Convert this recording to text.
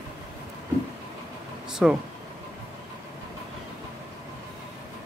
So.